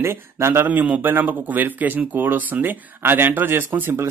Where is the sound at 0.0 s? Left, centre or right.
Right.